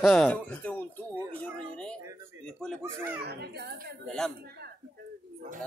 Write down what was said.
Este es un tubo que yo rellené y después le puse un alambre.